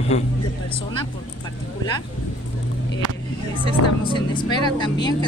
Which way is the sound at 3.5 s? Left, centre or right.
Centre.